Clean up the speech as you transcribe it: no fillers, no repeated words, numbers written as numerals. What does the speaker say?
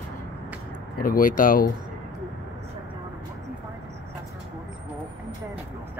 Murag way tao.